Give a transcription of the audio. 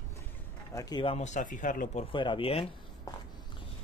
Aquí vamos a fijarlo por fuera bien.